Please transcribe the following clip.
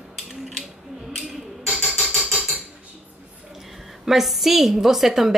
Mas se você também